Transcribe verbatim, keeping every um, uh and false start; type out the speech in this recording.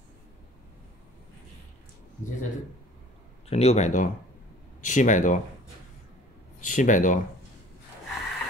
你这这这六百多，七百多，七百多。